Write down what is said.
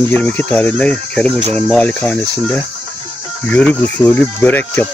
22 tarihinde Kerim Hoca'nın malikanesinde Yörük usulü börek.